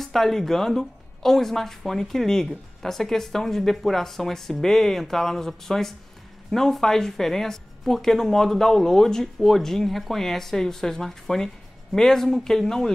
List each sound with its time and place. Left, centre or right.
0.0 s a woman's voice: centre